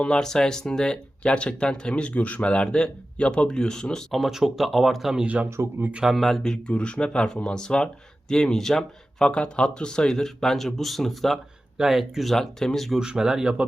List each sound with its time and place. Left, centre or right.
0.0 s speech: centre
4.1 s speech: centre
5.2 s speech: right
6.1 s speech: centre
9.2 s speech: centre
13.0 s speech: centre